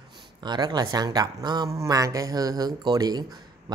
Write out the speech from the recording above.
Rất là sang trọng, nó mang cái hơi hướng cổ điển.